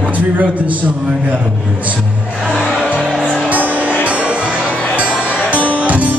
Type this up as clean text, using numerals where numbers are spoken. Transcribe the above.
Once we wrote this song, I got over it, so.